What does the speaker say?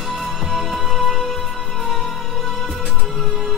(no speech)